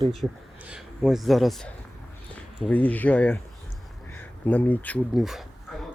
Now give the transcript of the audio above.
Ось зараз виїжджає на мій Чуднів.